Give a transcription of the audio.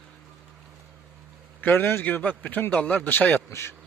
Gördüğünüz gibi bak bütün dallar dışa yatmış.